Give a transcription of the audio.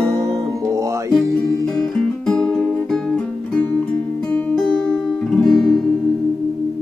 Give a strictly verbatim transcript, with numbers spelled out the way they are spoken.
Moai.